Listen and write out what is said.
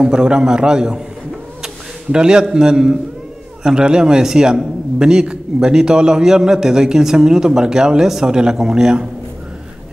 Un programa de radio. En realidad me decían: vení, vení todos los viernes, te doy 15 minutos para que hables sobre la comunidad.